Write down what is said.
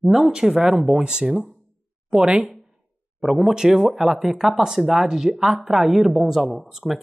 não tiver um bom ensino, porém, por algum motivo, ela tem capacidade de atrair bons alunos. Como é que